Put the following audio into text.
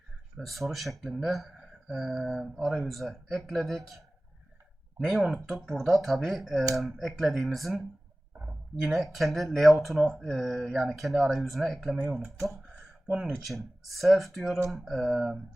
Böyle soru şeklinde arayüze ekledik. Neyi unuttuk burada? Tabi eklediğimizin yine kendi layout'unu yani kendi arayüzüne eklemeyi unuttuk. Bunun için self diyorum.